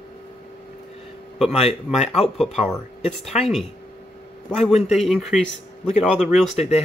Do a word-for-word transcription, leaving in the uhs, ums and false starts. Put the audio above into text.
But my, my output power, it's tiny. Why wouldn't they increase? Look at all the real estate they